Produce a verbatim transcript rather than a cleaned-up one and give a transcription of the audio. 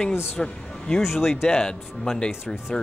Things are usually dead Monday through Thursday.